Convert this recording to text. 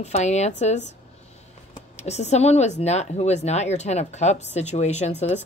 Finances. This is someone who was not your Ten of Cups situation. So this